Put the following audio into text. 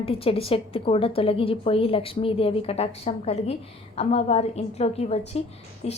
చెడు శక్తి కూడా తొలగిపోయి లక్ష్మీదేవి కటాక్షం కలిగి అమ్మవారి ఇంట్లోకి వచ్చి.